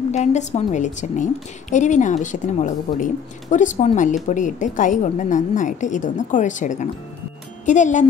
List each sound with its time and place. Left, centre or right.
0.1 s a woman's voice: left